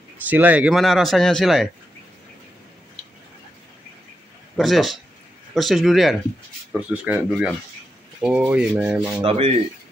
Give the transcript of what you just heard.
Silai, gimana rasanya silai? Persis. Persis durian. Persis kayak durian. Oh iya memang. Tapi